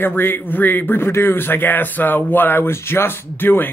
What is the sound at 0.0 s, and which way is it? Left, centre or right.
Speech, left.